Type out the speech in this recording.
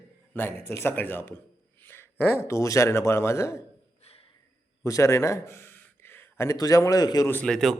नाही नाही, चल सकाळी जाऊ आपण. हां, तू हुशार आहे ना बाळ माझं, हुशार आहे ना? आणि तुझ्यामुळे हे रुसलंय ते.